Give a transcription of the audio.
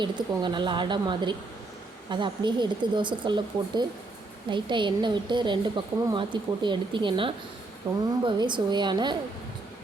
எடுத்துக்கோங்க, நல்லா அடை மாதிரி. அதை அப்படியே எடுத்து தோசைக்கல்லில் போட்டு லைட்டாக எண்ணெய் விட்டு ரெண்டு பக்கமும் மாற்றி போட்டு எடுத்திங்கன்னா ரொம்பவே சுவையான.